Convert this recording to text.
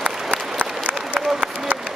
Эту дорогу.